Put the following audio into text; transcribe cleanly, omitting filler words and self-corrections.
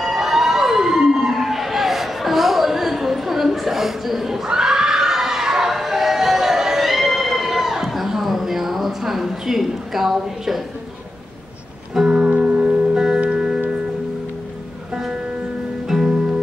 然后我是主唱小智，然后我们要唱《惧高症》。